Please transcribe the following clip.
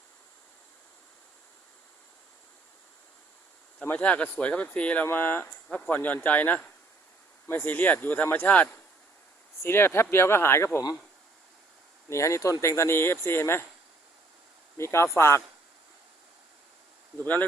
ธรรมชาติก็สวยครับ FC เรามาพักผ่อนหย่อนใจนะ ไม่ซีเรียสอยู่ธรรมชาติ ซีเรียสแป๊บเดียวก็หายครับผม นี่ฮะนี่ต้นเต็งตานี FC เห็นไหม มีกาฝาก อยู่นั้น.